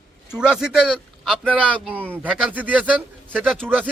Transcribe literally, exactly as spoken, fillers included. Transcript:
চুরাশিতে আপনারা ভ্যাকান্সি দিয়েছেন, সেটা চুরাশি।